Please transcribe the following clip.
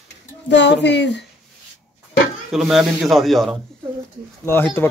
खुदा हाफिज। चलो, मैं भी इनके साथ ही जा रहा हूँ। अल्लाह।